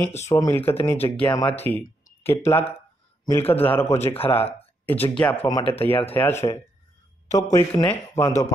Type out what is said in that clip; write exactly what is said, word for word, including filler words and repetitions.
સ્વ મિલકતની જગ્યામાંથી કેટલાક મિલકત ધારકો જે ખરા એ જગ્યા આપવા માટે તૈયાર થયા છે, તો કોઈકને વાંધો પણ.